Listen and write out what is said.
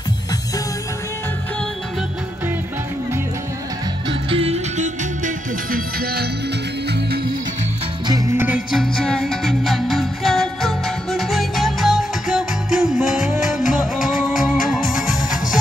Tôi như con búp bê bằng nhựa, một thứ búp bê thật xinh xắn, đựng đầy trong trái tim ngàn muôn ca khúc, buồn vui nhớ mong khóc thương mơ mộng.